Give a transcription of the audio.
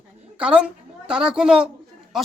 কারণ তারা কোনো।